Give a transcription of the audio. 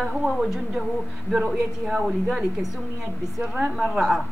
هو وجنده برؤيتها، ولذلك سميت بسر من رأى.